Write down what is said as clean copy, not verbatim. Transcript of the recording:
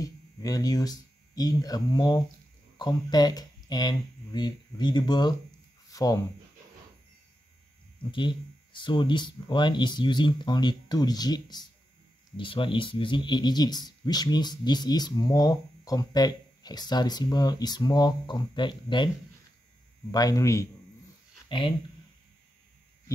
Values in a more compact and readable form. Okay, so this one is using only 2 digits, this one is using 8 digits, which means this is more compact. Hexadecimal is more compact than binary, and